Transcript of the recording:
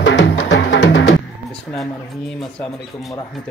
बिस्मिल्लाहिर्रहमानिर्रहीम। अस्सलाम वालेकुम।